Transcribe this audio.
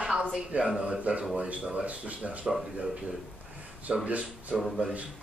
Housing. Yeah, I know, that's a waste though. That's just now starting to go too. So just so everybody's